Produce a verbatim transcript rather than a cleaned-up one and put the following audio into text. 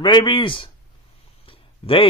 Babies. They